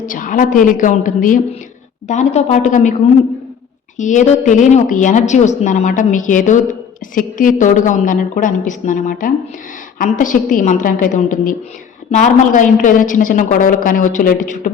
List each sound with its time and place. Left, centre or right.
0.0 s a woman's voice: left
3.9 s a woman's voice: left